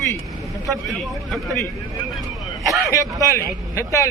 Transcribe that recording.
31, 36, 41, 42, 46.